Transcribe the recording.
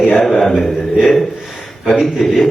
Yer vermeleri, kaliteli.